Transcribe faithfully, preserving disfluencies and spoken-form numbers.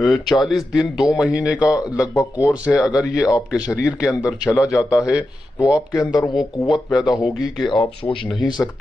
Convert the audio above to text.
चालीस दिन दो महीने का लगभग कोर्स है। अगर ये आपके शरीर के अंदर चला जाता है तो आपके अंदर वो कुव्वत पैदा होगी कि आप सोच नहीं सकते।